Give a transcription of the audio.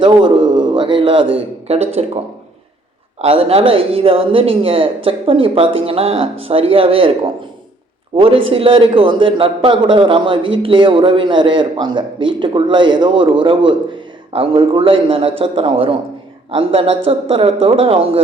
ஒரு வகையில் அது கிடச்சிருக்கும். அதனால் இதை வந்து நீங்கள் செக் பண்ணி பார்த்தீங்கன்னா சரியாகவே இருக்கும். ஒரு சிலருக்கு வந்து நட்பாக கூட வராமல் வீட்டிலேயே உறவினரே இருப்பாங்க. வீட்டுக்குள்ளே ஏதோ ஒரு உறவு அவங்களுக்குள்ளே இந்த நட்சத்திரம் வரும். அந்த நட்சத்திரத்தோடு அவங்க.